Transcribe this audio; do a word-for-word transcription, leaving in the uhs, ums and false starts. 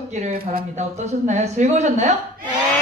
기를 바랍니다. 어떠셨나요? 즐거우셨나요? 네.